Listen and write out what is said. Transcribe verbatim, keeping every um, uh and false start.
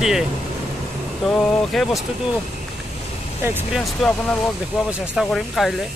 দিয়ে। তো সেই বস্তুটো, এক্সপিৰিয়েঞ্চটো আপোনালোকক দেখুৱাব চেষ্টা কৰিম কাইলৈ।